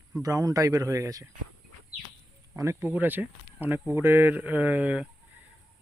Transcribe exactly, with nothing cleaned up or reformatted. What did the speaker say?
Brown টাইপের হয়ে গেছে। অনেক পুকুর আছে, অনেক পুকুরের।